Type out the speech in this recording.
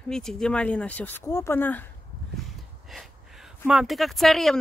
Видите, где малина, все вскопано. Мам, ты как царевна.